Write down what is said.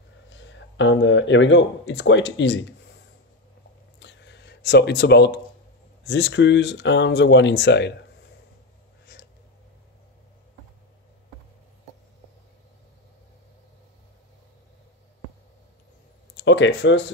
And here we go, it's quite easy. So it's about these screws and the one inside. Okay, first